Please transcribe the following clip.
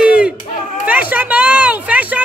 Fecha a mão, fecha a